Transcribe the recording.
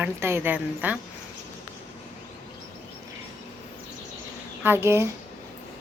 ಕಾಣ್ತಾ ಇದೆ ಅಂತ. ಹಾಗೆ.